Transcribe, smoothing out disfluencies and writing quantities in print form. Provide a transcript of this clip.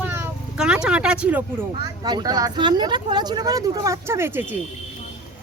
কাঁচ আটা ছিল পুরো গাড়িটা, সামনেটা খোলা ছিল বলে দুটো বাচ্চা বেঁচেছে।